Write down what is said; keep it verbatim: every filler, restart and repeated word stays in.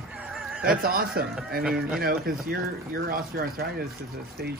That's awesome. I mean, you know, because your your osteoarthritis is a stage.